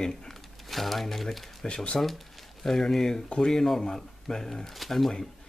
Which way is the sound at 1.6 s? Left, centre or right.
Centre.